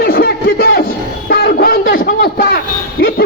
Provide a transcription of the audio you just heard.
একটি দেশ, তার গোয়েন্দা সংস্থা।